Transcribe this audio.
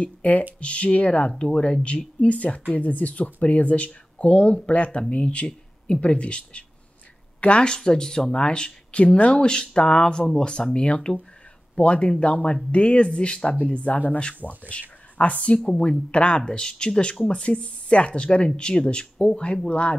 É geradora de incertezas e surpresas completamente imprevistas. Gastos adicionais que não estavam no orçamento podem dar uma desestabilizada nas contas, assim como entradas tidas como assim certas, garantidas ou regulares.